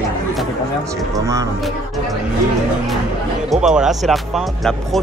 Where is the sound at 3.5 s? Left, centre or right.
Centre.